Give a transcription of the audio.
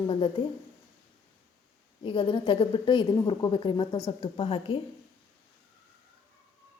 ಬಂದೈತಿ. ಈಗ ಅದನ್ನು ತೆಗೆದ್ಬಿಟ್ಟು ಇದನ್ನು ಹುರ್ಕೋಬೇಕ್ರಿ ಮತ್ತೊಂದು ಸ್ವಲ್ಪ ತುಪ್ಪ ಹಾಕಿ.